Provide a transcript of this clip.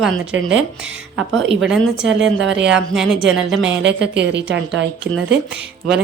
വന്നിട്ടുണ്ട്. അപ്പോൾ ഇവിടെ എന്ന് വെച്ചാൽ എന്താ പറയുക, ഞാൻ ജനലിന്റെ മേലെയൊക്കെ കയറിയിട്ടാണ് കേട്ടോ അയക്കുന്നത്. അതുപോലെ.